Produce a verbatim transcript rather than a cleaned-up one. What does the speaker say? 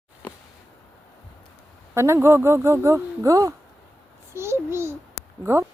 Ano, go, go, go, go, go. T V. Go.